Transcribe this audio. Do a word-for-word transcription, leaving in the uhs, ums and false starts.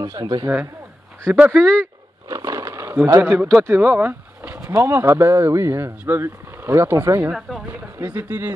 Je me suis trompé. Ouais. C'est pas fini. Donc toi t'es, toi t'es mort, hein. Je suis mort moi. Ah bah oui. Hein. J'ai pas vu. Regarde ton flingue, hein. Mais c'était les.